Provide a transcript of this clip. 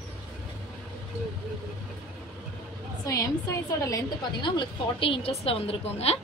So M சைஸோட length பார்த்தீங்கன்னா உங்களுக்கு 40 இன்ச்சஸில் வந்துருக்குங்க.